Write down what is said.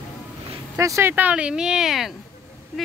在隧道里面。